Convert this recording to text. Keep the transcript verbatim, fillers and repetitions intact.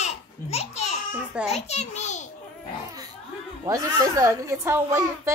Look at Who's that? Look at me. Wash your face up. Look at towel, wash your face.